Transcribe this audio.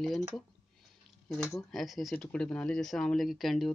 लिया इनको। ये देखो ऐसे ऐसे टुकड़े बना लिए जैसे आंवले की कैंडी।